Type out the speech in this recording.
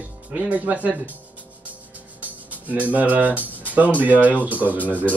Ri nyanga tshi vha sad. Ne mara sound yayo u swika zwino dzi.